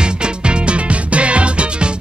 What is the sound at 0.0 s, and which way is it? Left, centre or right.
Music, right.